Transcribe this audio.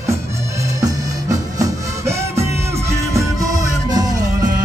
Adeus que me vou embora.